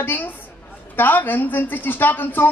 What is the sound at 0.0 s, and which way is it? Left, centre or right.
A woman's voice, left.